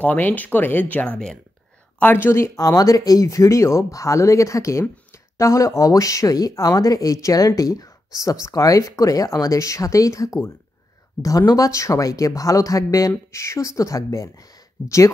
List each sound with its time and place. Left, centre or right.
0.0 s speech: left
2.0 s a woman's voice: left